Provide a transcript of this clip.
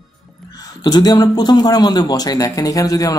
তো যদি আমরা প্রথম ঘরের মধ্যে বসাই, দেখেন এখানে যদি আমরা